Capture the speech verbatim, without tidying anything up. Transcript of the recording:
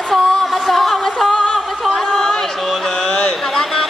โชว์มาโชว์ เอามาโชว์มาโชว์เลย มาโชว์เลย มาด้านหน้า